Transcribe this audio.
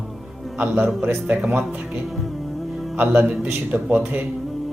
আল্লাহর উপর ইস্তেকামত থাকে, আল্লাহ নির্দেশিত পথে।